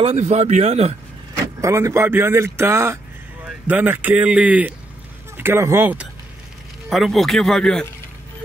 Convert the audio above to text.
Falando em Fabiano, ele tá dando aquela volta. Para um pouquinho, Fabiano.